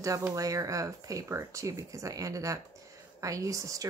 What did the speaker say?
Double layer of paper too, because I used a strip.